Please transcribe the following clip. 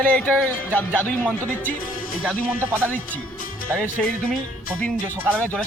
তাহলে এটা জাদুই মন্ত্র দিচ্ছি, এই জাদুই মন্ত্র পাতা দিচ্ছি, তাহলে সেই তুমি প্রতিদিন সকালবেলা জলের।